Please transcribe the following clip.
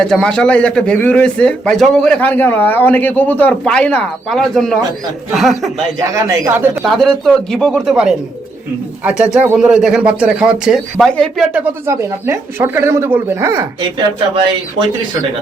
আচ্ছা মাশাআল্লাহ, এই যে একটা বেবি রয়েছে। ভাই জব করে খান কেন? অনেকে কবুতর পায় না পালার জন্য। ভাই জায়গা নাই। তাদের তো গিভও করতে পারেন। আচ্ছা আচ্ছা বন্ধুরা, এই দেখেন বাচ্চারা খাওয়াচ্ছে। ভাই এই পেয়ারটা কত যাবেন আপনি? শর্টকাটের মধ্যে বলবেন। হ্যাঁ, এই পেয়ারটা ভাই 3500 টাকা।